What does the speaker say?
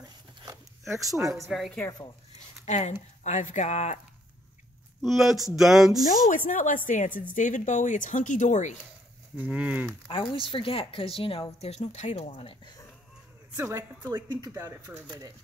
Excellent. I was very careful. And I've got Let's Dance. No, it's not Let's Dance. It's David Bowie. It's Hunky Dory. I always forget because, you know, there's no title on it. So I have to, like, think about it for a minute.